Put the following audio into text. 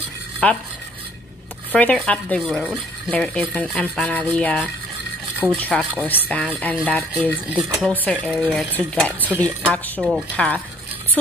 Further up the road, there is an empanadilla food truck or stand, and that is the closer area to get to the actual path to